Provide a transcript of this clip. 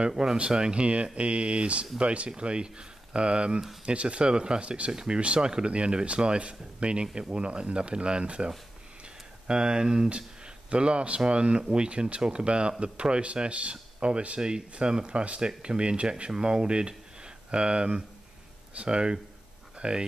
What I'm saying here is basically it's a thermoplastic, so it can be recycled at the end of its life, meaning it will not end up in landfill. And the last one, we can talk about the process. Obviously, thermoplastic can be injection molded, so a